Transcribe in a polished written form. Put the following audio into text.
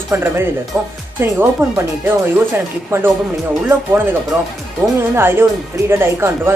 பண்ணுற மாதிரி இதில் இருக்கும். ஸோ நீங்கள் ஓப்பன் பண்ணிவிட்டு உங்கள் யூசர் கிளிக் பண்ணிட்டு ஓப்பன் பண்ணிங்க. உள்ளே போனதுக்கப்புறம் உங்களுக்கு வந்து அதிலே ஒரு 3 டாட் ஐக்கான் இருக்கும்.